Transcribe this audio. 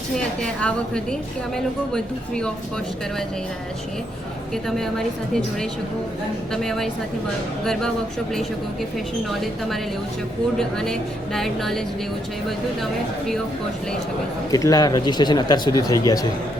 છે અત્યારે આ વખતે કે અમે લોકો બધું free of cost કરવા જઈ રહ્યા છીએ કે તમે અમારી સાથે જોડાઈ શકો, તમે અમારી સાથે ગરબા વર્કશોપ લઈ શકો કે ફેશન નોલેજ તમારે લેવું છે, ફૂડ અને ડાયટ નોલેજ લેવું છે, એ બધું તમે free of cost લઈ શકો છો. કેટલા રજિસ્ટ્રેશન અત્યાર સુધી થઈ ગયા છે?